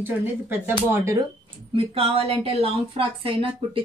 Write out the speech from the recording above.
చూడండి, ఇది పెద్ద బార్డరు. మీకు కావాలంటే లాంగ్ ఫ్రాక్స్ అయినా కుట్టి.